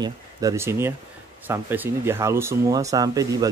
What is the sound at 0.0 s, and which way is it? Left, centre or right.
A man's voice, centre.